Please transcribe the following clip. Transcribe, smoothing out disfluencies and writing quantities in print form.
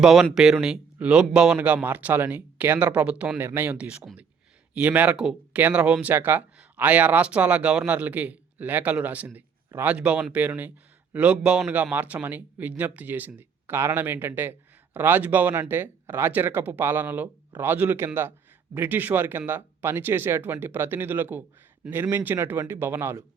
భవన్ పేరుని లోక్ భవన్గా మార్చాలని కేంద్ర ప్రభుత్వం నిర్ణయం తీసుకుంది. ఈ మేరకు కేంద్ర హోంశాఖ ఆయా రాష్ట్రాల గవర్నర్లకి లేఖలు రాసింది. రాజ్ భవన్ పేరుని లోక్ భవన్గా మార్చమని విజ్ఞప్తి చేసింది. కారణం ఏంటంటే, రాజ్ భవన్ అంటే రాచరికపు పాలనలో రాజుల కింద, బ్రిటిష్ వారి కింద పనిచేసేటువంటి ప్రతినిధులకు నిర్మించినటువంటి భవనాలు.